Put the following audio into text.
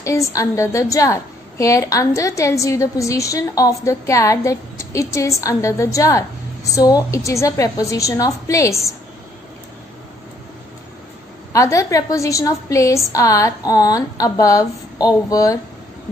Is under the jar. Here under tells you the position of the cat, that it is under the jar. So it is a preposition of place. Other preposition of place are on, above, over,